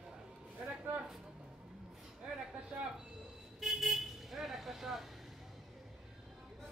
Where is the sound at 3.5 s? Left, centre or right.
Centre.